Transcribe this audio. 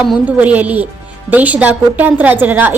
ಮುಂದುವರಿಯಲಿ. ದೇಶದ ಕೋಟ್ಯಾಂತರ ಜನರ.